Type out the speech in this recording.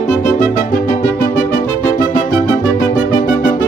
(no speech)